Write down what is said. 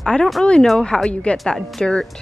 I don't really know how you get that dirt.